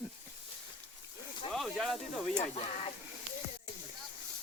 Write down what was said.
બહુ શાળાથી તો વૈયા ગયા.